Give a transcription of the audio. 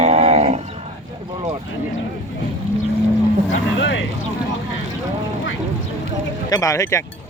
จักบาทให้แจ็ค